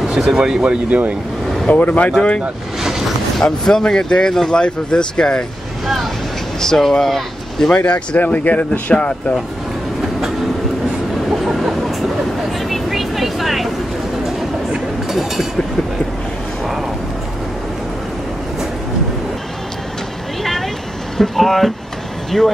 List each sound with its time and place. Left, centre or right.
0.0 s speech: centre
0.8 s speech: right
1.7 s speech: left
2.8 s a sound: centre
3.4 s speech: centre
6.6 s speech: centre
7.7 s speech: left
8.9 s speech: left
11.2 s chicken: centre
12.6 s vehicle: centre
15.0 s a sound: centre
21.2 s speech: centre